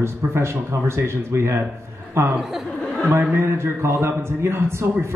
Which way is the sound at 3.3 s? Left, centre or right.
Right.